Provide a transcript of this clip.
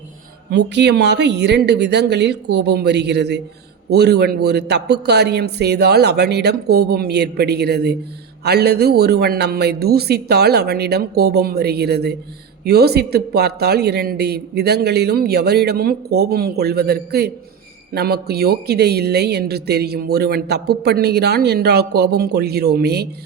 முக்கியமாக இரண்டு விதங்களில் கோபம் வருகிறது. ஒருவன் ஒரு தப்பு காரியம் செய்தால் அவனிடம் கோபம் ஏற்படுகிறது. அல்லது ஒருவன் நம்மை தூஷித்தால் அவனிடம் கோபம் வருகிறது. யோசித்து பார்த்தால் இரண்டு விதங்களிலும் எவரிடமும் கோபம் கொள்வதற்கு நமக்கு யோக்கியதை இல்லை என்று தெரியும். ஒருவன் தப்பு பண்ணுகிறான் என்றால் கோபம் கொள்கிறோமே.